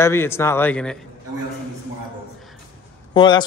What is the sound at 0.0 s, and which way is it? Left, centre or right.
Speech, centre.